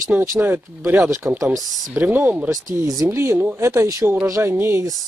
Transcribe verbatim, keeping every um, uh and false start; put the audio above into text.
Начинают рядышком там с бревном расти из земли, но это еще урожай не из.